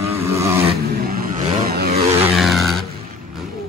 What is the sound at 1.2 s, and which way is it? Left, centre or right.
Vehicle, right.